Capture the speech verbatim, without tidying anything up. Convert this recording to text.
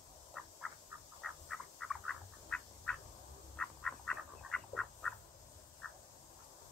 (no speech)